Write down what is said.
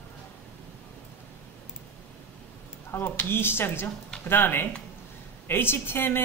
팝업 2 시작이죠. 그 다음에 HTML.